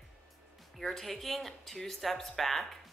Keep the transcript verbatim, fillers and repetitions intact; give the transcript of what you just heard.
You're taking two steps back.